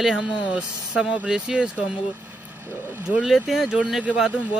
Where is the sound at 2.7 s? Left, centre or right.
Right.